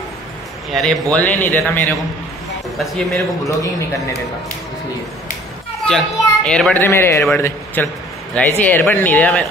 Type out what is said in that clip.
यार ये बोलने नहीं देता मेरे को, बस ये मेरे को ब्लॉगिंग नहीं करने देता इसलिए। चल एयरबड दे मेरे, एयरबड दे। चल गाइस ये एयरबड नहीं दिया मैं।